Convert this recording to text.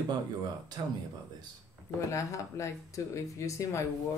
About your art, tell me about this. Well, I have like two. If you see my work.